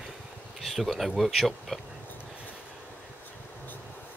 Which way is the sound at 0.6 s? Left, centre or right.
Centre.